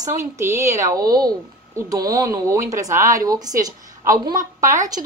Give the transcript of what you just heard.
Inteira, ou o dono, ou o empresário, ou o que seja, alguma parte.